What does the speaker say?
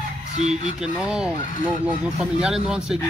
Sí, y que no, los familiares no han seguido.